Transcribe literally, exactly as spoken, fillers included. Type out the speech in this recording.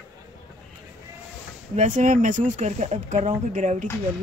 वैसे मैं महसूस कर कर रहा हूँ कि ग्रेविटी की वैल्यू।